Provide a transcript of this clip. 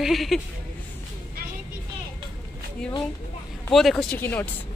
ये वो देखो स्टिकी नोट्स।